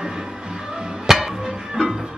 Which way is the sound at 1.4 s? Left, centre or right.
Centre.